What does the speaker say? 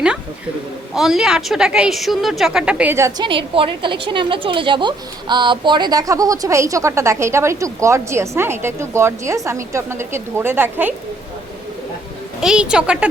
না? অনলি 800 টাকা এই সুন্দর চকারটা পেয়ে যাচ্ছেন। এর পরের কালেকশনে আমরা চলে যাব। পরে দেখাবো হচ্ছে ভাই এই চকারটা দেখাই, এটা আবার একটু গর্জিয়াস। হ্যাঁ, এটা একটু গর্জিয়াস, আমি একটু আপনাদেরকে ধরে দেখাই। এই চকারটা।